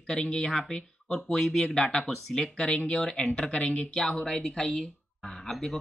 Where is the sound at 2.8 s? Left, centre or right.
Centre.